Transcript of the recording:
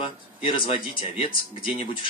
И разводить овец где-нибудь в.